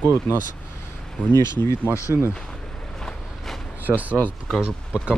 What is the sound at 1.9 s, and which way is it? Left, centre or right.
Speech, right.